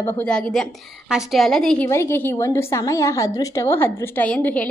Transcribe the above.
ಬಹುದಾಗಿದೆ. ಅಷ್ಟೇ ಅಲ್ಲದೆ ಇವರಿಗೆ ಈ ಒಂದು ಸಮಯ ಅದೃಷ್ಟವೋ ಅದೃಷ್ಟ ಎಂದು ಹೇಳಿ.